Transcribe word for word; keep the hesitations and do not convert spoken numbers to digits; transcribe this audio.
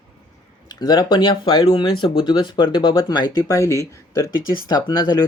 जर आपण या फाईड वुमेन्स बुद्धिबळ स्पर्धेबाबत माहिती पाहिली तर तिची स्थापना झाली.